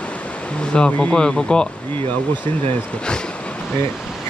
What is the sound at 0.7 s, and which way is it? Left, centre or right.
Speech, centre.